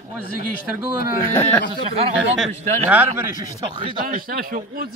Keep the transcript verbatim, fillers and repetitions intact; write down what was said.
Зегьы ишьҭаргыланы. Иарбан ишәышьҭаххит. Шьҭа шәаҟәыҵ.